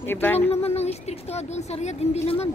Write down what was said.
Iba Ito lang naman ang istrikto doon sa Riyadh, hindi naman.